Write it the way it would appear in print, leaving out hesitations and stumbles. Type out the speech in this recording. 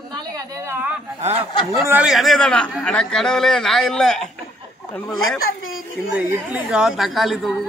3 நாளைக்கு அதே தானா? அட கடவுளே, நான் இல்லை நண்பர்களே. இந்த இட்லிக்கோ தக்காளி தொக்கு.